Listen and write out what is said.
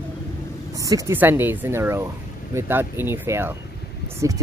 60 Sundays in a row without any fail. 60.